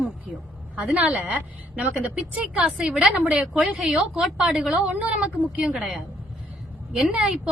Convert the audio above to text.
முக்கியம். அதனால நமக்கு அந்த பிச்சை காசை விட நம்முடைய கொள்கையோ கோட்பாடுகளோ ஒன்னும் நமக்கு முக்கியம் கிடையாது. என்ன இப்போ?